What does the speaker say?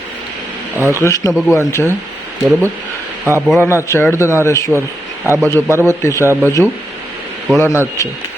આ કૃષ્ણ ભગવાન છે, બરોબર. આ ભોળાનાથ છે, અર્ધનારેશ્વર. આ બાજુ પાર્વતી છે, આ બાજુ ભોળાનાથ છે.